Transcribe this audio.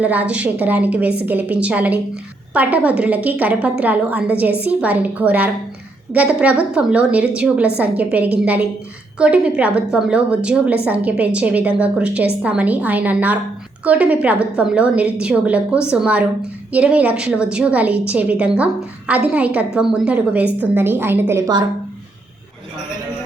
రాజశేఖరానికి వేసి గెలిపించాలని పట్టభద్రులకి కరపత్రాలు అందజేసి వారిని కోరారు. గత ప్రభుత్వంలో నిరుద్యోగుల సంఖ్య పెరిగిందని, కూటమి ప్రభుత్వంలో ఉద్యోగుల సంఖ్య పెంచే విధంగా కృషి చేస్తామని ఆయన అన్నారు. కూటమి ప్రభుత్వంలో నిరుద్యోగులకు సుమారు 20 లక్షల ఉద్యోగాలు ఇచ్చే విధంగా అధినాయకత్వం ముందడుగు వేస్తుందని ఆయన తెలిపారు.